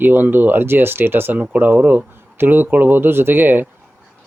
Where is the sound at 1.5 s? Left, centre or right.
Right.